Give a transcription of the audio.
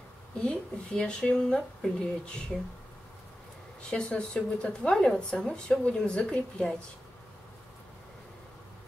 И вешаем на плечи. Сейчас у нас все будет отваливаться, а мы все будем закреплять.